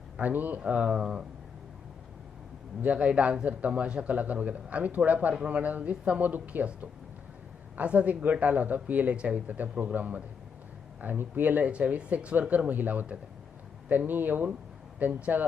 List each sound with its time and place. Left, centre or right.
0.2 s speech: right
0.6 s a man's voice: right
2.8 s a man's voice: right
7.8 s a man's voice: right